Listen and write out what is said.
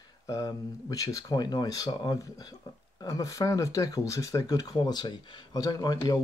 which is quite nice. I'm a fan of decals if they're good quality. I don't like the old